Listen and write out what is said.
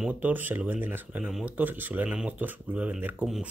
Motors, se lo venden a Solana Motors y Solana Motors vuelve a vender como